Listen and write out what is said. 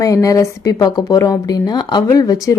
என்ன ரெசிபி பார்க்க போகிறோம் அப்படின்னா, அவல் வச்சு.